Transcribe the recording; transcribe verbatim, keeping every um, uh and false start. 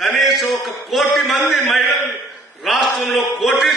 కనీసం ఒక కోటి మంది మహిళల్ని రాష్ట్రంలో కోటి.